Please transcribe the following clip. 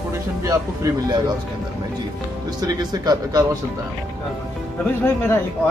Transportation भी आपको free मिल जाएगा उसके अंदर में जी। तो इस तरीके से कारोबार चलता है। रमेश भाई, मेरा एक और।